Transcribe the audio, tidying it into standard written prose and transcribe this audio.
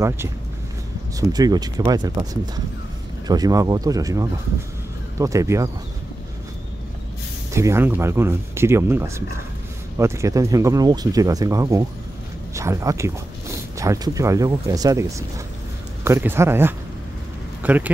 할지 숨죽이고 지켜봐야 될 것 같습니다. 조심하고 또 조심하고 또 대비하고 대비하는 거 말고는 길이 없는 것 같습니다. 어떻게든 현금을 목숨줄이라 생각하고 잘 아끼고 잘 축적하려고 애써야 되겠습니다. 그렇게 살아야 그렇게.